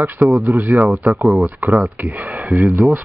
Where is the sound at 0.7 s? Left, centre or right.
Right.